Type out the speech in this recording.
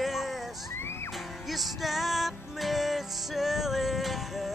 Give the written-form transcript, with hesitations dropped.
You snap me silly.